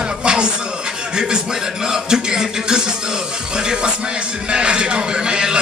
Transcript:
If it's wet enough, you can hit the cushion stuff. But if I smash it now, you gon' be mad.